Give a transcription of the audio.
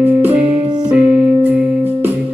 D, C, D, E.